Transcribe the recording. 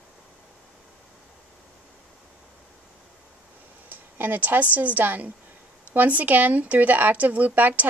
And the test is done. Once again, through the active loopback